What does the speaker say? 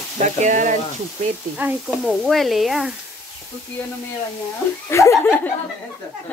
Va a quedar al chupete. Ay, cómo huele ya. Porque yo no me he bañado.